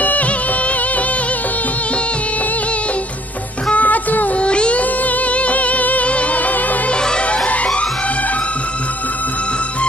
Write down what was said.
সাঁতুৰি।